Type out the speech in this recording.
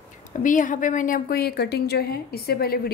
अभी यहाँ पे मैंने आपको ये कटिंग जो है इससे पहले वीडियो।